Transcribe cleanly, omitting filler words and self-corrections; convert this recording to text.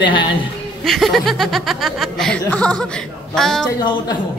ហើយអញ ចេញរហូតទៅ។